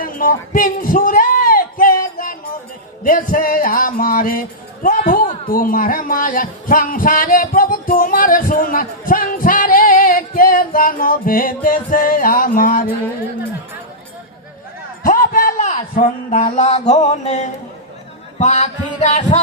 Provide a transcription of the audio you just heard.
পিনসুরে কে জানো দেশে আমারে। প্রভু তোমার মায়া সংসারে, প্রভু তোমার সোনা সংসারে, কে জানো দেশে আমারে। বেলা সন্ধ্যা লগনে পাখিরা।